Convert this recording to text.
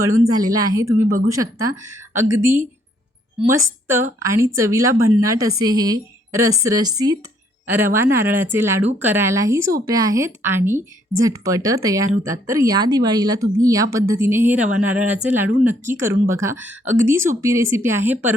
वळून झालेला आहे. तुम्ही बघू शकता, अगदी मस्त आणि चवीला भन्नाट असे हे रसरशीत रवा नारळाचे लाडू करायलाही सोपे आहेत आणि झटपट तयार होतात. तर या दिवाळीला तुम्ही या पद्धतीने हे रवा नारळाचे लाडू नक्की करून बघा. अगदी सोपी रेसिपी आहे.